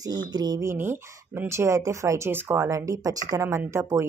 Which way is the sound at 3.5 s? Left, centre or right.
Right.